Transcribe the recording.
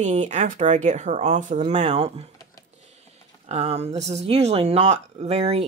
After I get her off of the mount. This is usually not very